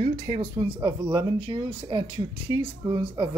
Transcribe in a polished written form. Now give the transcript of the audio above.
2 tablespoons of lemon juice, and 2 teaspoons of